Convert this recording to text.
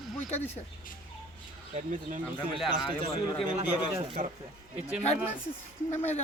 বইকা দিছে। আমরা বলে হেডমাস্টার ম্যামের।